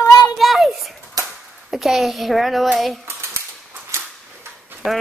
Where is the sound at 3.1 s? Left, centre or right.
Right.